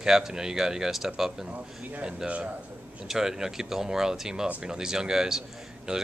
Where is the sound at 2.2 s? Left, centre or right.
Right.